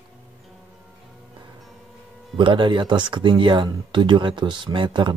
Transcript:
Berada di atas ketinggian 700 meter.